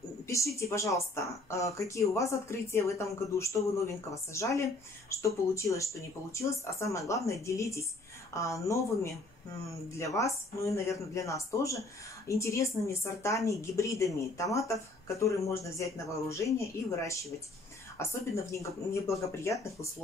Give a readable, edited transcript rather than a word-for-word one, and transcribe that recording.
Пишите, пожалуйста, какие у вас открытия в этом году, что вы новенького сажали, что получилось, что не получилось. А самое главное, делитесь новыми для вас, ну и, наверное, для нас тоже, интересными сортами, гибридами томатов, которые можно взять на вооружение и выращивать, особенно в неблагоприятных условиях.